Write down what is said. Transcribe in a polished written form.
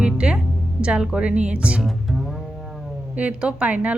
হিটে জাল করে নিয়েছি। এই তো ফাইনাল।